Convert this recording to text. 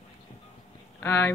I